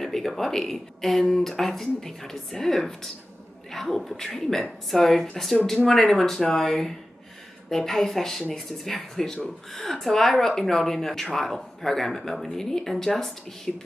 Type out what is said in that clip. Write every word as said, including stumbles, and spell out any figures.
A bigger body. And I didn't think I deserved help or treatment. So I still didn't want anyone to know. They pay fashionistas very little. So I enrolled in a trial program at Melbourne Uni and just hid